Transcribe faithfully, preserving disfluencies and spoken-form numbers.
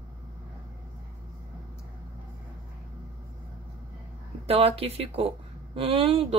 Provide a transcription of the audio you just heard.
Então, aqui ficou um,